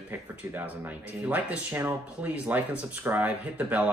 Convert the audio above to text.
Pick for 2019. If you like this channel, please like and subscribe, hit the bell